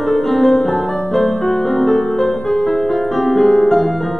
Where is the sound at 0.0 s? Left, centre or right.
Centre.